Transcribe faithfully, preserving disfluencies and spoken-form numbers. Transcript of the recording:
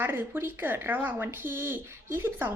หรือผู้ที่เกิดระหว่างวันที่ ยี่สิบสอง